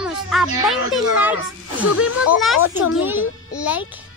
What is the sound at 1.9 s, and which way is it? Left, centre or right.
Speech, left.